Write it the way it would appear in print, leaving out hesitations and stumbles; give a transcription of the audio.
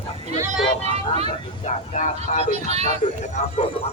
ตัวผ่านหน้าสถานีจากด้านใต้ไปทางด้านเหนือนะครับโปรดระมัด